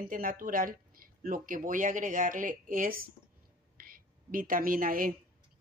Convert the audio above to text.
Natural, lo que voy a agregarle es vitamina E.